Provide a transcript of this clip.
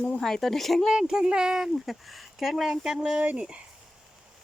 หนูไห่ตัวนี้แข็งแรงแข็งแรง แข็งแรงจังเลยนี่